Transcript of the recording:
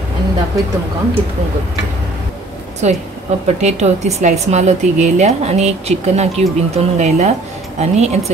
आनी दाखयता तुमकां हांव कितकून करता. चोय, हो पटेटो ती स्लायस मारलो ती गेल्या आनी एक चिकना क्यूब हितून घायला आनी.